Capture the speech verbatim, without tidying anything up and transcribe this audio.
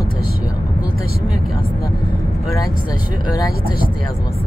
Taşıyor? Okulu taşımıyor ki aslında. Öğrenci taşıyor. Öğrenci taşıtı yazması.